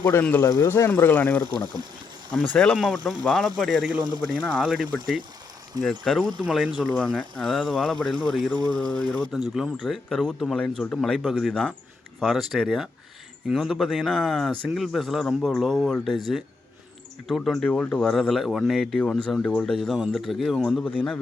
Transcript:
கூட இருந்துள்ள விவசாய நண்பர்கள் அனைவருக்கும் வணக்கம். நம்ம சேலம் மாவட்டம் வாழப்பாடி அருகில் வந்து பார்த்திங்கன்னா ஆலடிப்பட்டி, இங்கே கருவுத்து மலைன்னு சொல்லுவாங்க. அதாவது வாழப்பாடியிலேருந்து ஒரு 20-25 கிலோமீட்ரு கருவுத்து மலைன்னு சொல்லிட்டு மலைப்பகுதி தான், ஃபாரஸ்ட் ஏரியா. இங்கே வந்து பார்த்திங்கன்னா சிங்கிள் பேஸில் ரொம்ப low voltage, 220 volt வர்றதில் 180 170 voltage தான் வந்துட்டுருக்கு. இவங்க வந்து பார்த்திங்கன்னா.